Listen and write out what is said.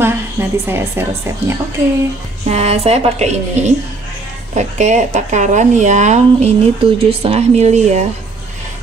Nanti saya share resepnya. Oke. Nah, saya pakai ini, pakai takaran yang ini 7,5 mili ya.